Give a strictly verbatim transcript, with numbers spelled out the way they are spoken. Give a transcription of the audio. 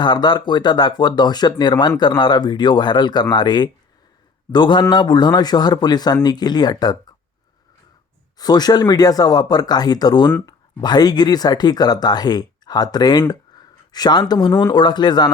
धारदार कोयता दाखवत दहशत निर्माण करणारा व्हिडिओ व्हायरल करणारे दोघांना बुलढाणा शहर पोलिसांनी केली अटक. सोशल मीडियाचा वापर काही तरुण भाईगिरीसाठी करत आहे. हा ट्रेंड शांत म्हणून ओळखले जाणार.